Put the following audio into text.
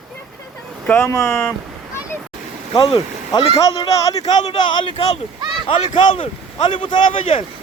Tamam. Kaldır. Ali kaldır da, Ali kaldır da, Ali kaldır. Ali kaldır. Ali bu tarafa gel.